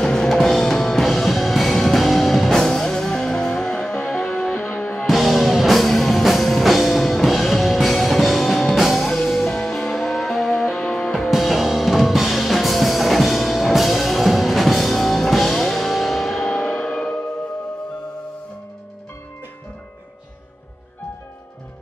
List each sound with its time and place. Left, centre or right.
0.0 s music: centre
5.0 s music: centre
11.1 s music: centre
16.4 s church bell: centre